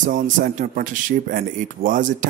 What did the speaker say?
On Santner partnership, and it was a